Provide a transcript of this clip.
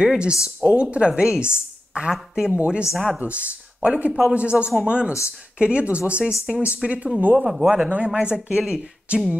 Verdes outra vez atemorizados. Olha o que Paulo diz aos Romanos. Queridos, vocês têm um espírito novo agora, não é mais aquele de